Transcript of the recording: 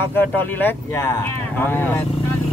Ke toilet? Ya, toilet.